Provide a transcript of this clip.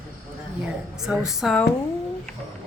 Yan. Sausaw.